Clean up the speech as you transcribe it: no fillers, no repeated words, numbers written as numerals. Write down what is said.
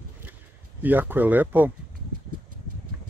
Jako je lepo.